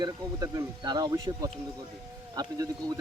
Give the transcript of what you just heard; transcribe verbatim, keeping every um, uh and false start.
যারা কবুতর প্রেমী তারা অবশ্যই পছন্দ করবে। আপনি যদি কবুতর।